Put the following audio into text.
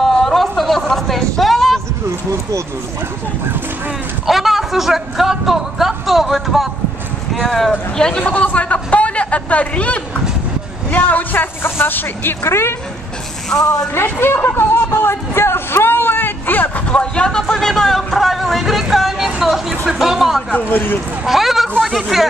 Роста, возраста и пола. У нас уже готовы два. Я не могу назвать это поле, это ринг для участников нашей игры. Для тех, у кого было тяжелое детство, я напоминаю правила игры: камень, ножницы, бумага. Вы выходите.